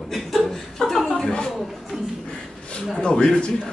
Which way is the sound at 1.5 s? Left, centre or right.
Centre.